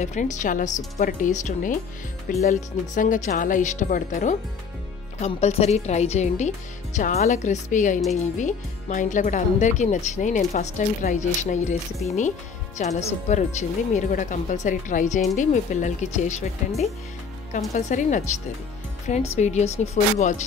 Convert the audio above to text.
Friends, చాలా super taste ఉన్నాయి. పిల్లలు నిజంగా చాలా ఇష్టపడతారు. కంపల్సరీ ట్రై చేయండి. చాలా క్రిస్పీగా అయినాయి ఇవి. మా ఇంట్లో కూడా అందరికీ నచ్చినాయి. నేను first time try చేసిన ఈ రెసిపీని చాలా సూపర్ వచ్చింది. మీరు కూడా కంపల్సరీ ట్రై చేయండి, మీ పిల్లలకి చేసి పెట్టండి, కంపల్సరీ నచ్చుతుంది. ఫ్రెండ్స్, వీడియోస్ని ఫుల్ వాచ్.